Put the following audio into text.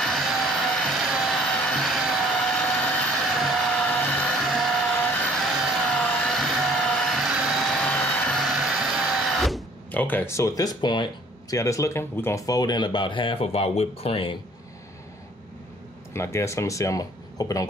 At this point, see how that's looking? We're going to fold in about half of our whipped cream. And I guess, let me see, I'm going to hope it don't